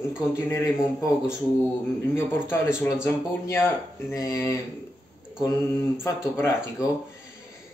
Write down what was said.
Continueremo un poco sul mio portale sulla zampogna con un fatto pratico.